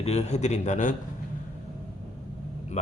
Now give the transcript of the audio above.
해드린다는.